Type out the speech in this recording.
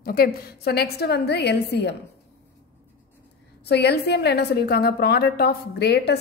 Okay, so next வந்து LCM. So எல்சிஎம்ல என்ன சொல்லியிருக்காங்க? Product of greatest.